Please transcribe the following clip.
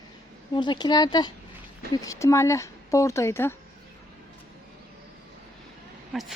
Buradakiler de büyük ihtimalle bordaydı. Evet.